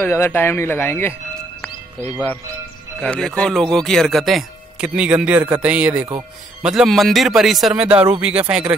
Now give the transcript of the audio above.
ज़्यादा टाइम नहीं लगाएंगे, तो एक बार कर देखो लोगों की हरकतें, कितनी गंदी हरकतें हैं ये देखो। मतलब मंदिर परिसर में दारू पी के फेंक।